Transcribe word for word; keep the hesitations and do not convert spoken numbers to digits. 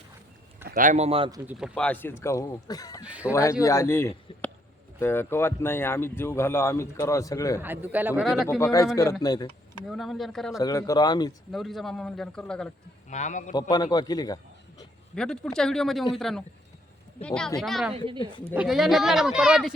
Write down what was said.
काय मामा, तुमचे पप्पा असेच का हो? कवा बी आले तर कवाच नाही, आम्हीच जीव घालो, आम्हीच करावं सगळं. तुमचे तर पप्पा काहीच करत नाही ते. मेवना म्हणल्यानं करावं लागतं. सगळं करावं आम्हीच. नवरीचा मामा म्हणल्यानं करू लागा लागतं. पप्पानं कवा केली का? भेटूच पुढच्या व्हिडिओ मध्ये मग मित्रांनो. ओके. राम राम. उद्या या लग्नाला मग परवा दिवशी.